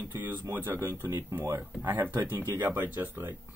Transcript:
To use mods, you're going to need more. I have 13 gigabytes just to like